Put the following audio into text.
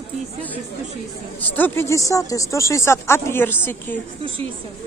50 и 160. 150 и 160. А персики? 160.